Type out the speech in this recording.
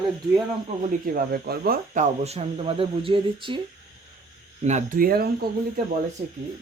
দুইয়ের অঙ্কগুলি কিভাবে করব তা অবশ্যই আমি তোমাদের বুঝিয়ে দিচ্ছি। না, দুইয়ের অঙ্কগুলিতে বলেছে কি?